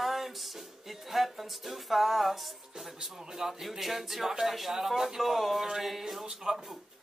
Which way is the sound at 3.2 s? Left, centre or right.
Centre.